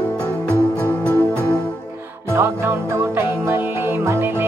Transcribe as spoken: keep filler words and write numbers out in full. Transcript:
Lockdown to ಟೈಮಲ್ಲಿ ಮನೇಲೆ.